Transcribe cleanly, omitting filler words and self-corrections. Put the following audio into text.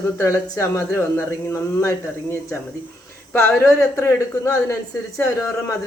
ഒന്ന് തിളച്ച് ആ മധുരം ഒന്നിറങ്ങി നന്നായിട്ട് ഇറങ്ങി വെച്ചാൽ മതി. ഇപ്പോൾ അവരവർ എത്ര എടുക്കുന്നോ അതിനനുസരിച്ച് അവരവരുടെ മധുരം.